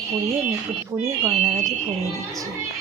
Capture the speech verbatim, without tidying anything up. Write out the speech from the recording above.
পরিয়ে, মুকুট পরিয়ে, গয়নাগাটি পরিয়ে দিচ্ছি।